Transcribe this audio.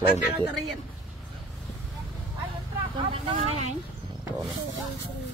ផ្លូវទៀត រៀន បង។